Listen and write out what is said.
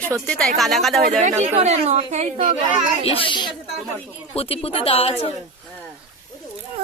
সত্যি তাই কাদা কাদা হয়ে যাবে না। ইস, পুঁতি পুঁতি দেওয়া আছে।